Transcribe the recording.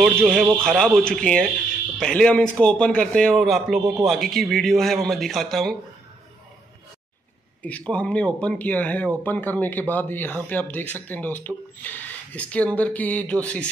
जो है वो ख़राब हो चुकी हैं। पहले हम इसको ओपन करते हैं और आप लोगों को आगे की वीडियो है वो मैं दिखाता हूँ। इसको हमने ओपन किया है। ओपन करने के बाद यहाँ पे आप देख सकते हैं दोस्तों, इसके अंदर की जो